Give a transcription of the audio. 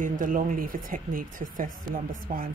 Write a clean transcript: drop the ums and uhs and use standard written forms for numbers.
The long lever technique to assess the lumbar spine.